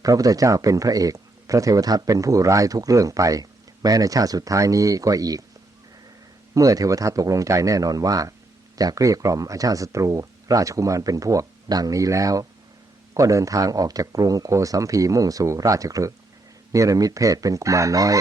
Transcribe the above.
พระพุทธเจ้าเป็นพระเอกพระเทวทัตเป็นผู้ร้ายทุกเรื่องไปแม้ในชาติสุดท้ายนี้ก็อีก เมื่อเทวทัตตกลงใจแน่นอนว่าจะเกลี้ยกล่อมอชาตศัตรูราชกุมารเป็นพวกดังนี้แล้ว ก็เดินทางออกจากกรุงโกสัมพีมุ่งสู่ราชคฤห์ นิรมิตเพศเป็นกุมารน้อย